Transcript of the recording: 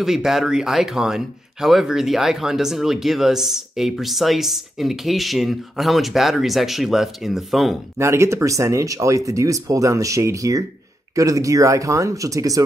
Have a battery icon. However, the icon doesn't really give us a precise indication on how much battery is actually left in the phone. Now to get the percentage, all you have to do is pull down the shade here, go to the gear icon, which will take us over.